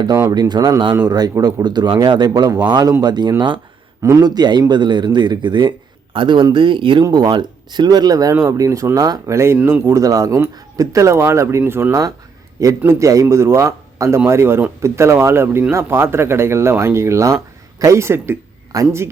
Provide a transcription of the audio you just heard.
கேட்டோம் அப்படின்னு சொன்னால் 400 ரூபாய்க்கு கூட கொடுத்துருவாங்க. அதே போல் வாளும் பார்த்திங்கன்னா 350 இருந்து இருக்குது. அது வந்து இரும்பு வாள். சில்வரில் வேணும் அப்படின்னு சொன்னால் விலை இன்னும் கூடுதலாகும். பித்தளை வாள் அப்படின்னு சொன்னால் 850 ரூபா அந்த மாதிரி வரும். பித்தளை வாள் அப்படின்னா பாத்திர கடைகளில் வாங்கிக்கலாம். கை செட்டு 5